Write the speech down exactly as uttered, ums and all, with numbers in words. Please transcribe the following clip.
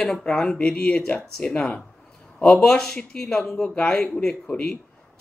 যেন প্রাণ বেরিয়ে যাচ্ছে না। অবশ শিথিল অঙ্গ গায়ে উড়ে খড়ি।